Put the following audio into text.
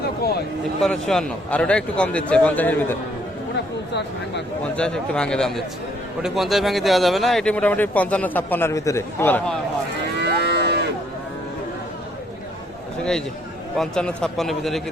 53, 54। আর ওটা একটু কম দিচ্ছে, 50-এর ভিতরে। 50 একটু ভাঙে দাম দিচ্ছে। ওটা 50 ভাঙে দেওয়া যাবে না, এটি মোটামুটি 55, 56-এর ভিতরে, কি বলেন? এই যে 55, 56-এর ভিতরে।